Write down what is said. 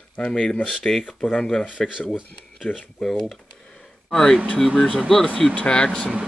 I made a mistake, but I'm going to fix it with just weld. Alright, tubers, I've got a few tacks and